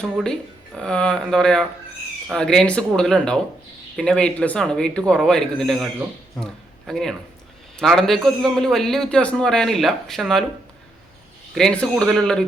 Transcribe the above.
കൂടി എന്താ പറയുക, ഗ്രെയിൻസ് കൂടുതലുണ്ടാവും. പിന്നെ വെയിറ്റ്ലെസ് ആണ്, വെയിറ്റ് കുറവായിരിക്കും ഇതിന്റെ കാട്ടിലും. അങ്ങനെയാണ്. നാടൻ തേക്കും അതും തമ്മിൽ വലിയ വ്യത്യാസം എന്ന് പറയാനില്ല, പക്ഷെ എന്നാലും ഗ്രെയിൻസ് കൂടുതലുള്ളൊരു.